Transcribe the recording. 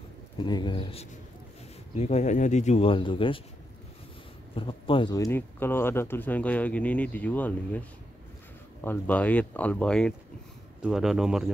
Ini guys, ini kayaknya dijual tuh guys. Berapa itu? Ini kalau ada tulisan kayak gini ini dijual nih guys. Al-Bait, Al-Bait. Itu ada nomornya.